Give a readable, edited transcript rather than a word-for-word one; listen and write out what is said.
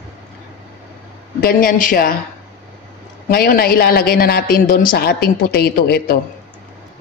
Ganyan siya. Ngayon ay ilalagay na natin doon sa ating potato ito.